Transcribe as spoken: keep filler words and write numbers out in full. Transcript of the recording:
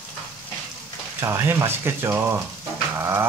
자, 햄 맛있겠죠? 자.